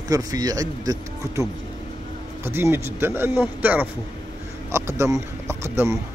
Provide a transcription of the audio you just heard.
ذكر في عدة كتب قديمة جدا أنه تعرفوا أقدم.